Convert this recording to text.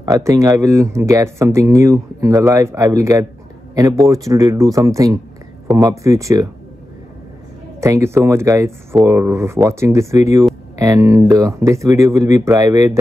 I think I will get something new in the life. I will get an opportunity to do something for my future. Thank you so much guys for watching this video, and this video will be private.